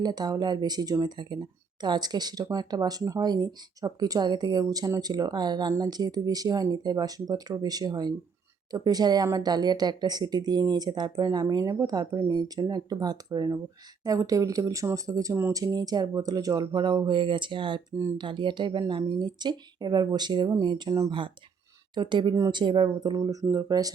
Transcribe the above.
তাহলে আর বেশি জমে থাকে না। তো আজকে সেরকম একটা বাসন হয়নি, সব কিছু আগে থেকে গুছানো ছিল। আর রান্না যেহেতু বেশি হয়নি তাই বাসনপত্রও বেশি হয়নি। তো প্রেশারে আমার ডালিয়াটা একটা সিটি দিয়ে নিয়েছে, তারপরে নামিয়ে নেব, তারপরে মেয়ের জন্য একটু ভাত করে নেবো। দেখো টেবিল টেবিল সমস্ত কিছু মুছে নিয়েছি, আর বোতলে জল ভরাও হয়ে গেছে। আর ডালিয়াটা এবার নামিয়ে নিচ্ছি, এবার বসিয়ে দেবো মেয়ের জন্য ভাত। তো টেবিল মুছে এবার বোতলগুলো সুন্দর করে।